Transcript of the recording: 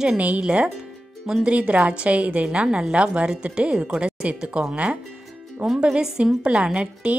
நெய்யில் முந்திரி, திராட்சை இதையெல்லாம் நல்லா வறுத்துட்டு இது கூட சேர்த்துக்கோங்க. ரொம்பவே சிம்பிளான.